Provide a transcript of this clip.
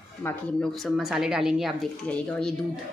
बाकी हम लोग सब मसाले डालेंगे, आप देखते जाइएगा। और ये दूध।